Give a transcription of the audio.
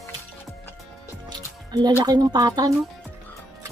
Ang lalaki ng pata, no?